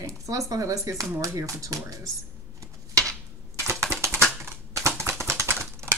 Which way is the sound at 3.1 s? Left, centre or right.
Right.